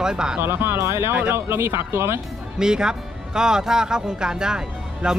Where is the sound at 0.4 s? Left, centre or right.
Right.